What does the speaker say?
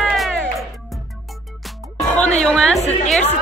Begonnen jongens, het eerste